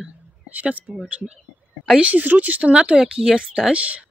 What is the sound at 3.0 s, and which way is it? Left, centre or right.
Speech, centre.